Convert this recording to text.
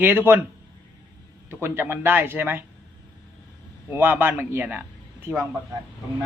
เคทุกคน ทุกคนจำมันได้ใช่ไหม ว่าบ้านบางเอียนอะที่วางประกาศตรงนั้น